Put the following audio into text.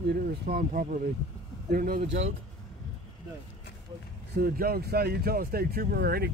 You didn't respond properly. You don't know the joke? No. So the joke say you tell a state trooper or any